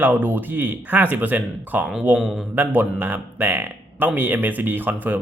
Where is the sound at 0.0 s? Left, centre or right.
Right.